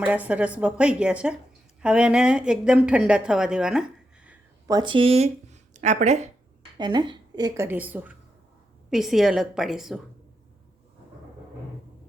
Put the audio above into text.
આમળા સરસ બફાઈ ગયા છે. હવે એને એકદમ ઠંડા થવા દેવાના, પછી આપણે એને એ કરીશું, પીસી અલગ પાડીશું.